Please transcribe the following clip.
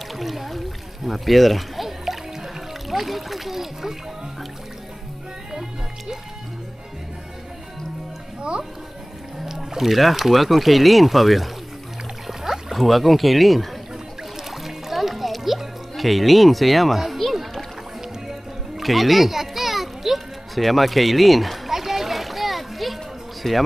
Una piedra. Mira, juega con Kaylin, Fabio. Juega con Kaylin. Kaylin se llama. Kaylin. Se llama Kaylin. Se llama.